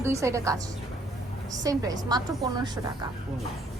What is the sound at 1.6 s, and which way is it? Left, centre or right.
A woman's voice, centre.